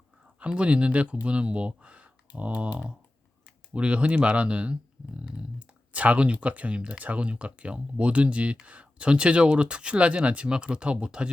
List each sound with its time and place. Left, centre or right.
0.3 s speech: centre